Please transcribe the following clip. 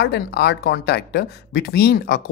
Hard and hard contact between a